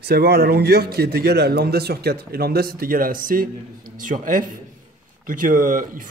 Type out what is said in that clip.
C'est avoir la longueur qui est égale à lambda sur 4. Et lambda, c'est égal à C sur F. Donc il